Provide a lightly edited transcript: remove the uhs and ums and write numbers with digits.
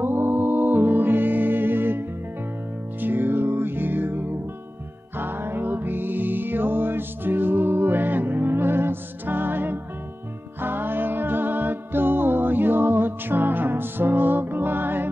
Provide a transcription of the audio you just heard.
Devoted to you, I'll be yours to endless time. I'll adore your charms sublime.